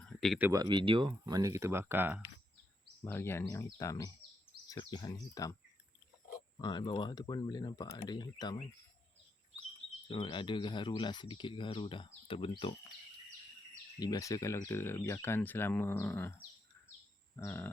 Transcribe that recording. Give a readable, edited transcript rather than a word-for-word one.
Nanti kita buat video mana kita bakar bahagian yang hitam ni, serpihan yang hitam. Ha, bawah tu pun boleh nampak ada yang hitam kan. So ada gaharu lah, sedikit gaharu dah terbentuk. Jadi biasa kalau kita biarkan selama